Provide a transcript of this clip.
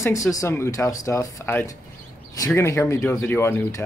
Listening to some UTAU stuff. You're gonna hear me do a video on UTAU.